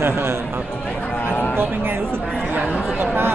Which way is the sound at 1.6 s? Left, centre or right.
Right.